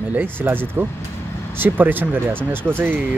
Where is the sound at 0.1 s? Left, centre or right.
Right.